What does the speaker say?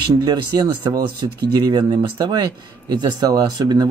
Для россиян оставалась все-таки деревянная мостовая. Это стало особенно